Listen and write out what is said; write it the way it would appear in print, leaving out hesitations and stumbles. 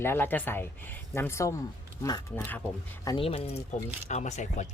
แล้วเราจะใส่น้ำส้มหมักนะครับผม อันนี้มันผมเอามาใส่ขวด